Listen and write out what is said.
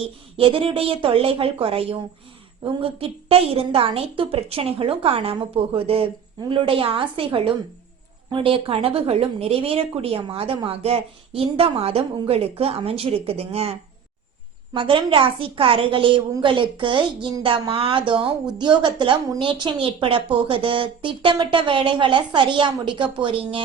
எதிருடைய தொல்லைகள் குறையும். உங்ககிட்ட இருந்த அனைத்து பிரச்சனைகளும் காணாம போகுது. உங்களுடைய ஆசைகளும் உங்களுடைய கனவுகளும் நிறைவேறக்கூடிய மாதமாக இந்த மாதம் உங்களுக்கு அமைஞ்சிருக்குதுங்க. மகரம் ராசிக்காரர்களே, உங்களுக்கு இந்த மாதம் உத்தியோகத்துல முன்னேற்றம் ஏற்பட போகுது. திட்டமிட்ட வேலைகளை சரியா முடிக்க போறீங்க.